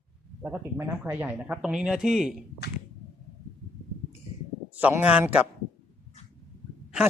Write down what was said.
แล้วก็ติดแม่น้ำแควใหญ่นะครับ ตรงนี้เนื้อที่ 2 งานกับ